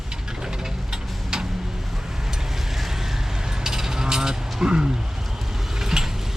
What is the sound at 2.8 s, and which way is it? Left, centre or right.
Boat, centre.